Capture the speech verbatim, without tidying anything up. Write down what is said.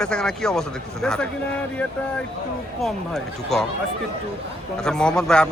বেচাকেনা কি অবস্থা দেখতেছেন হাটে? বেচা কেনার ইয়েটা একটু কম ভাই। একটু কম। আজকে একটু কম। আচ্ছা মোহাম্মদ ভাই।